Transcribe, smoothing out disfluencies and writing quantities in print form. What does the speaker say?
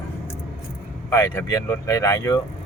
ป้ายทะเบียนรถหลายๆเยอะ